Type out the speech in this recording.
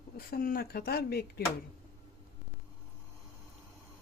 Isınana kadar bekliyorum.